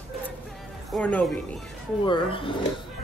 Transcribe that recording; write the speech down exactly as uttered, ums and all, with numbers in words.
Or no beanie. Or.